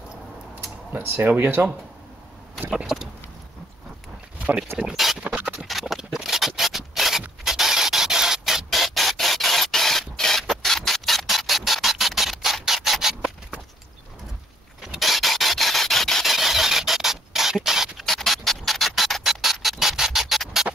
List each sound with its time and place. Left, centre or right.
0.9 s speech: right
2.7 s a sound: centre
4.9 s scratch: centre
5.2 s scratch: centre
5.7 s clip-clop: centre
6.2 s rub: centre
15.0 s rub: centre
18.0 s music: centre